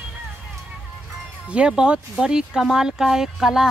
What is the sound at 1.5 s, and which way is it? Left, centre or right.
Speech, centre.